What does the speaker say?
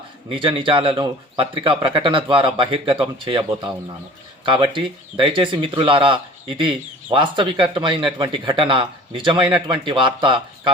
నిజ నిజాలను పత్రికా ప్రకటన ద్వారా బహిర్గతం చేయబోతా ఉన్నాను. కాబట్టి దయచేసి మిత్రులారా, ఇది వాస్తవికమైనటువంటి ఘటన, నిజమైనటువంటి వార్త.